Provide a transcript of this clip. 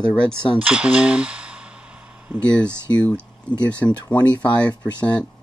The Red Sun Superman gives him 25%